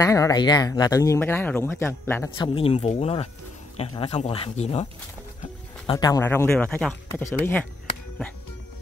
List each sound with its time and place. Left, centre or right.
0.0 s speech: centre
5.9 s speech: centre